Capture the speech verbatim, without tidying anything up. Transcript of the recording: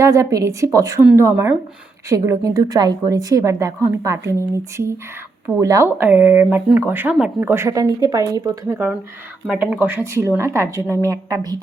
যা যা পেরেছি পছন্দ আমার, সেগুলো কিন্তু ট্রাই করেছি। এবার দেখো আমি পাতে নিয়ে নিচ্ছি পোলাও আর মাটন কষা। মাটন কষাটা নিতে পারিনি প্রথমে, কারণ মাটন কষা ছিল না, তার জন্য আমি একটা ভেটকি।